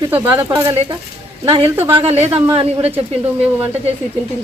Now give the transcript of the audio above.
బాధపడలేక నా హెల్త్ బాగా లేదమ్మా అని కూడా చెప్పిండు. మేము వంట చేసి తినిపించి.